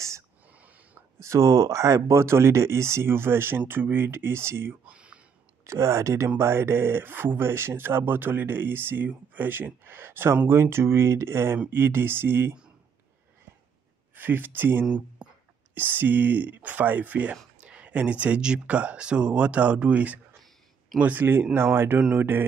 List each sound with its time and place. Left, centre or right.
1.2 s speech: right
4.8 s a sound: centre
5.6 s speech: right
14.1 s speech: right
14.9 s speech: centre
15.7 s speech: right